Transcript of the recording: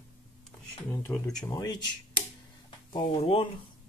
Și îl introducem aici. Power on.